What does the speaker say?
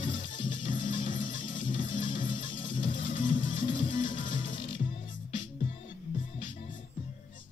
(no speech)